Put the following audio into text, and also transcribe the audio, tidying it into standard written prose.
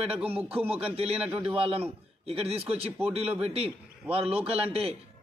ముక్కు ముఖం తెలియనటువంటి వాళ్ళను ఇక్కడ తీసుకొచ్చి పోటీలో పెట్టి వారు లోకల్ అంటే.